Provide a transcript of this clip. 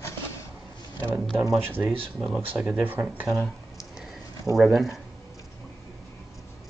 Haven't done much of these, but it looks like a different kind of ribbon.